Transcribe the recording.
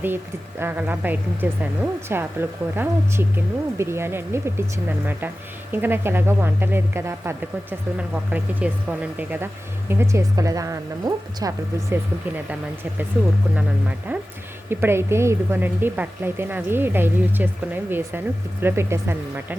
అది అలా బయట ఉంచేసాను. చేపల కూర, చికెను, బిర్యానీ అన్నీ పెట్టించింది అనమాట. ఇంకా నాకు ఎలాగో వంట లేదు కదా, బద్ధకం వచ్చేస్తుంది మనకు ఒక్కడికే చేసుకోవాలంటే కదా, ఇంకా చేసుకోలేదు. ఆ అన్నము చేపల పులుసు చేసుకుని తినేద్దామని చెప్పేసి ఊరుకున్నాను అనమాట. ఇప్పుడైతే ఇదిగోనండి బట్టలు అయితే నావి డైలీ యూజ్ చేసుకున్నవి వేసాను, ఫ్రిడ్జ్లో పెట్టేశాను అనమాట.